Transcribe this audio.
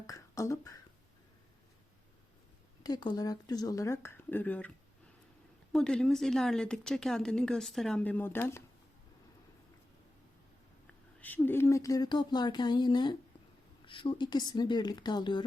Alıp tek olarak, düz olarak örüyorum. Modelimiz ilerledikçe kendini gösteren bir model. Şimdi ilmekleri toplarken yine şu ikisini birlikte alıyorum.